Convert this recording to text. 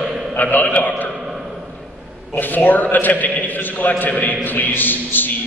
I'm not a doctor. Before attempting any physical activity, please see